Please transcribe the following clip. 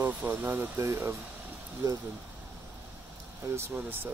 For another day of living. I just want to.